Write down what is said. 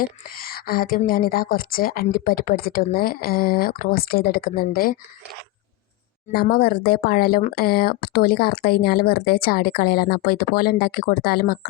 ആദ്യം ഞാനിതാ കുറച്ച് അണ്ടിപ്പരിപ്പ് എടുത്തിട്ടൊന്ന് റോസ്റ്റ് ചെയ്തെടുക്കുന്നുണ്ട്. നമ്മ വെറുതെ പഴലും തൊലി കറുത്ത് കഴിഞ്ഞാൽ വെറുതെ ചാടിക്കളയലാണ്. അപ്പോൾ ഇതുപോലെ ഉണ്ടാക്കി കൊടുത്താൽ മക്കൾ.